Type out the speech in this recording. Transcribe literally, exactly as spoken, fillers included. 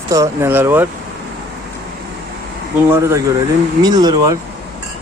Da neler var? Bunları da görelim. Miller var.